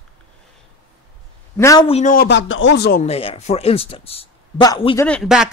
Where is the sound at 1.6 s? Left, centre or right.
Centre.